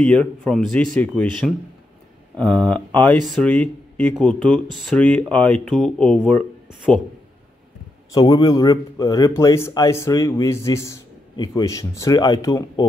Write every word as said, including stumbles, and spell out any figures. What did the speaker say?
Here from this equation, uh, I three equal to three I two over four. So we will rep uh, replace I three with this equation, three I two.